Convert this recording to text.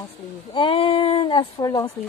Sleeve. And as for long sleeve,